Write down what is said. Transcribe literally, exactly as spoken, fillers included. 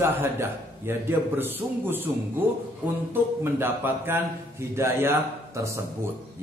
Mujahadah, ya, dia bersungguh-sungguh untuk mendapatkan hidayah tersebut.